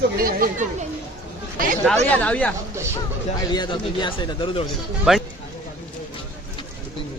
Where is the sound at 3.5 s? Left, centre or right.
Centre.